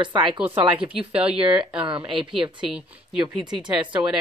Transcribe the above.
Cycle. So like if you fail your APFT, your PT test or whatever,